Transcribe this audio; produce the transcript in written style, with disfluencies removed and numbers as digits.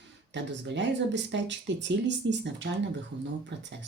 та дозволяє забезпечити цілісність навчально-виховного процесу.